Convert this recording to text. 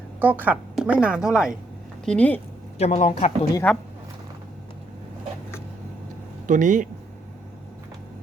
ก็ขัดไม่นานเท่าไหร่ ทีนี้จะมาลองขัดตัวนี้ครับ ตัวนี้